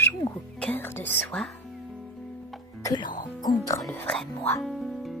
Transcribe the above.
Au cœur de soi que l'on rencontre le vrai moi.